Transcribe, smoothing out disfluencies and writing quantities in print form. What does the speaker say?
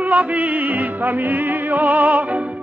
La vita mia.